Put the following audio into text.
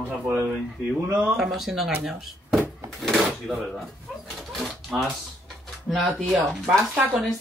Vamos a por el 21. Estamos siendo engañados. Sí, la verdad. Más. No, tío. Basta con este.